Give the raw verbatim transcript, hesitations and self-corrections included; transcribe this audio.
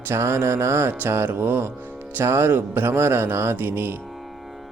ಚಾನನಾ ಚಾರ್ವೋ ಚಾರು ಭ್ರಮರನಾದಿನಿ.